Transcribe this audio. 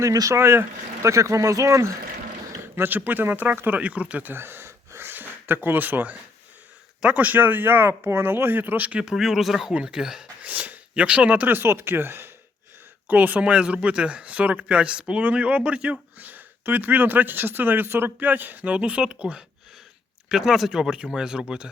Не мішає, так як в Amazon, начепити на трактора і крутити те колесо. Також я по аналогії трошки провів розрахунки. Якщо на 3 сотки колесо має зробити 45,5 обертів, то відповідно третя частина від 45 на одну сотку 15 обертів має зробити.